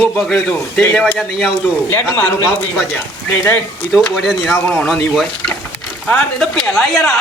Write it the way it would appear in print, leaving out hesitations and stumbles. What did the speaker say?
બગડ્યો તો તેલ લેવા જ્યાં નહીં આવતો. લેટ મારું. ભાવ પૂછવા જ્યાં. બે જાય. એ તો ગોડે નિરાવણ ઓનો નહીં હોય. હા, એ તો પેલા યાર.